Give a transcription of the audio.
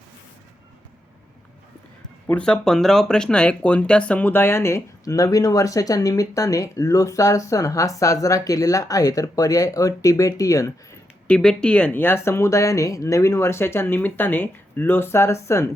पुढचा 15वा प्रश्न आहे, कोणत्या समुदायाने नवीन वर्षाच्या निमित्ताने लोसार सण हा साजरा केलेला आहे? तर पर्याय अ टिबेटियन. टिबेटियन या समुदायाने नवीन वर्षाच्या निमित्ताने लोसार सण.